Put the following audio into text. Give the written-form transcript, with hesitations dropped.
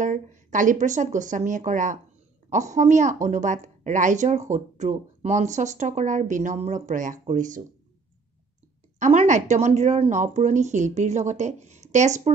কালীপ্ৰসাদ গোস্বামীয়ে কৰা অসমীয়া অনুবাদ ৰাইজৰ শত্ৰু মঞ্চস্থ কৰাৰ বিনম্ৰ প্ৰয়াস কৰিছোঁ। আমাৰ নাট্যমন্দিৰৰ ন-পুৰণি শিল্পীৰ লগতে তেজপুৰ।